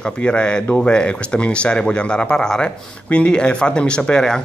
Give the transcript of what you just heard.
Capire dove questa miniserie voglia andare a parare, quindi fatemi sapere anche.